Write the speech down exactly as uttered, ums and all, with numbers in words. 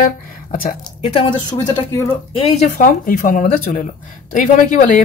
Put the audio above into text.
আচ্ছা, এটা আমাদের সুবিধাটা কি হলো? এই যে ফর্ম, এই ফর্ম আমাদের চলে এলো। তো এই ফর্মে কি বলে?